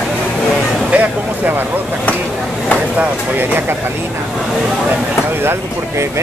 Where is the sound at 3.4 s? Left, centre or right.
Right.